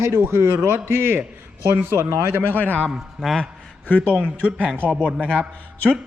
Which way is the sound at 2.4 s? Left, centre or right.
Left.